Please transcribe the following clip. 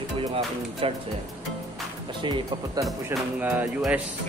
Po yung aking charge. Ayan. Kasi papunta na po siya ng US.